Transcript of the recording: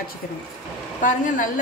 வச்சுக்கிறோம். பாருங்கள், நல்லா.